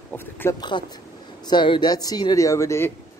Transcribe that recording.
Of the Klipgat. So that scenery over there.